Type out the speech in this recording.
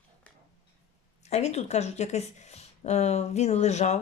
А він тут, кажуть, якесь, він лежав.